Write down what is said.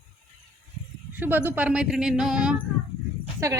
शुभ दुपार मैत्रिणींनो. सगळ्या.